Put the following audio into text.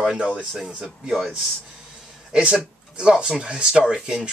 I know these things are, you know, it's got some historic interest.